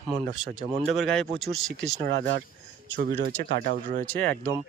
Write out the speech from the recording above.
মণ্ডপ সজ্জা। মণ্ডপের গায়ে প্রচুর শ্রীকৃষ্ণ রাধার ছবি রয়েছে, কাট আউট রয়েছে একদম।